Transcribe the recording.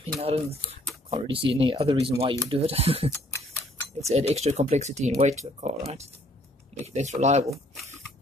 I mean, I can't really see any other reason why you would do it. It's add extra complexity and weight to a car, right? Make it less reliable.